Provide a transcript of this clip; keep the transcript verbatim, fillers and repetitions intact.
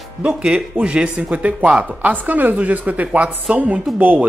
Do que o G cinquenta e quatro. As câmeras do G cinquenta e quatro são muito boas.